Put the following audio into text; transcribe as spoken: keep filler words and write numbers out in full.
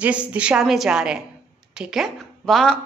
जिस दिशा में जा रहे हैं, ठीक है, वहाँ।